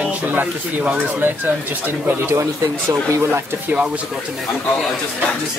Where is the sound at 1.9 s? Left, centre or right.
Right.